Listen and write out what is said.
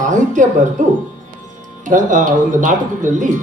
ಸಾಹಿತ್ಯ ಬರೆದು ಒಂದು ನಾಟಕದಲ್ಲಿ.